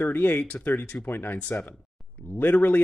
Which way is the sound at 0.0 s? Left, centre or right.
Left.